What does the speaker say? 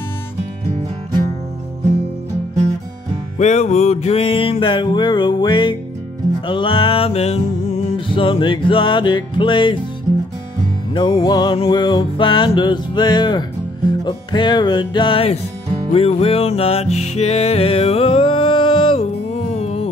Well, we'll dream that we're awake, alive in some exotic place. No one will find us there, a paradise we will not share. Oh.